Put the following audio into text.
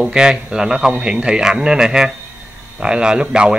Ok, là nó không hiển thị ảnh nữa nè ha. Tại là lúc đầu.